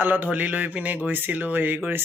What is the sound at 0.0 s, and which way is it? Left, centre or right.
Mantra, right.